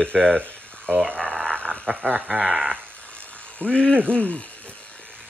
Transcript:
This ass. Oh. Woo-hoo.